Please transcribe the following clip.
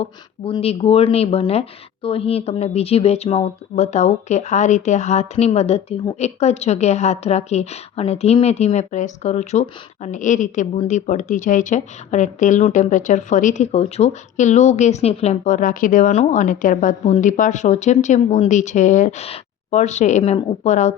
બુંદી ગોળ નહીં બને. તો અહીં તમને બીજી બેચમાં હું બતાવું કે આ રીતે હાથની મદદથી હું એક જ જગ્યાએ હાથ રાખી અને ધીમે ધીમે પ્રેસ કરું છું અને એ રીતે બુંદી પડતી જાય છે. અને તેલનું ટેમ્પરેચર ફરીથી કહું છું કે લો ગેસની ફ્લેમ પર રાખી દેવાનું અને ત્યારબાદ બુંદી પાડશો, જેમ જેમ બુંદી છે પડશે એમ એમ ઉપર આવતી.